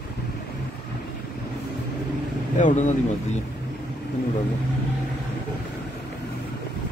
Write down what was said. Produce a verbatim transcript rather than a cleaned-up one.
ایہہ اڈن دی مرضی ہے، ایہنوں اڈا لو۔